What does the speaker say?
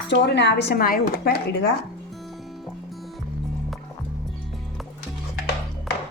ചോറിനാവശ്യമായ ഉപ്പ് ഇടുക.